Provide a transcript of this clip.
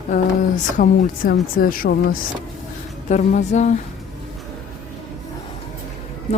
З хамульцем це що в нас? Тормоза.